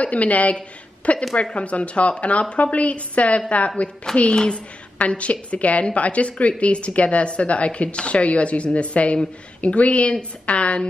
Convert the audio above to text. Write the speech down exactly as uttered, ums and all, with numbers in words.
Coat them in egg, put the breadcrumbs on top, and I'll probably serve that with peas and chips again, but I just grouped these together so that I could show you I was using the same ingredients. And